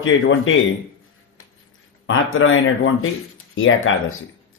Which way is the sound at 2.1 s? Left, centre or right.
Left.